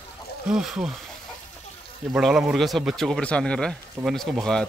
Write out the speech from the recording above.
ये बड़ा वाला मुर्गा सब बच्चों को परेशान कर रहा है, तो मैंने इसको भगाया।